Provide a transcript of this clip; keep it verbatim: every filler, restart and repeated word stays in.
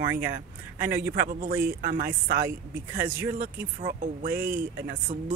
I know you're probably on my site because you're looking for a way and a solution.